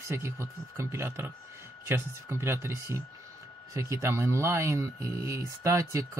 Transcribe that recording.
Всяких вот в компиляторах, в частности в компиляторе C. Всякие там inline и static.